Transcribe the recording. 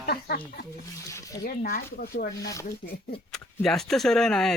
अरे नाही, तुका सोडणार जसे. जास्त सरळ नाही.